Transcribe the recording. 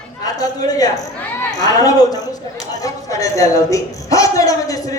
आता जोडे घ्या. आला ना भाऊच्या मुस्काटी. माझ्या मुस्काट्यात द्यायला होती. हा जोडा म्हणजे श्री.